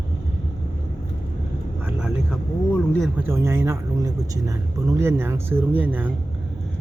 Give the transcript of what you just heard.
อาดลาดเลยครับ โอ้ โรงเรียนเขาเจ้าใหญ่เนาะ โรงเรียนกุชินัน เบิ่งโรงเรียนหยัง ชื่อโรงเรียนหยัง